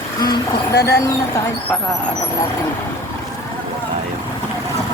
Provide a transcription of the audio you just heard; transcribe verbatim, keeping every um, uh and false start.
Mm, dadaan muna tayo para alam natin. Tayo.